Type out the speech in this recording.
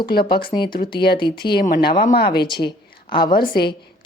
શુક્લ પક્ષની તૃતીયા તિથિએ મનાવવામાં આવે છે. આ વર્ષે.